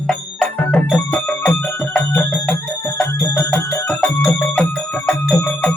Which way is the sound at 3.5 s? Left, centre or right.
Left.